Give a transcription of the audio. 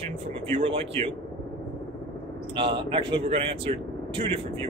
From a viewer like you. Actually, we're going to answer two different viewers.